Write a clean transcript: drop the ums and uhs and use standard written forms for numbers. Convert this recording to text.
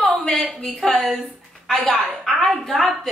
Moment because I got it. I got